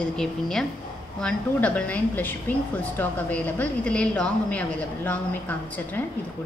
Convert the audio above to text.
இது கேட்பீங்க. 1299 plus shipping, full stock available. இதிலே லாங்குமே அவைலபிள். லாங்குமே காமிச்சிடுறேன். இது கூட.